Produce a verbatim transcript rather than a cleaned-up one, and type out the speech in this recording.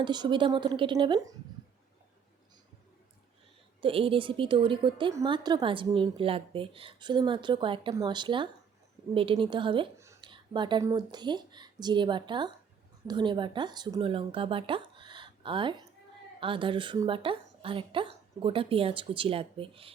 সুবিধা মতন কেটে নেবেন। তো এই রেসিপি তৈরি করতে মাত্র পাঁচ মিনিট লাগবে। শুধুমাত্র কয়েকটা মশলা বেটে নিতে হবে। বাটার মধ্যে জিরে বাটা, ধনে বাটা, শুকনো লঙ্কা বাটা আর আদা রসুন বাটা আর একটা গোটা পেঁয়াজ কুচি লাগবে।